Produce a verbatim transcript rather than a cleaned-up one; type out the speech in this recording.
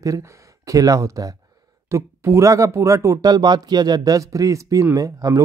फिर खेला होता है। तो पूरा का पूरा टोटल बात किया जाए दस फ्री स्पिन में हम लोग।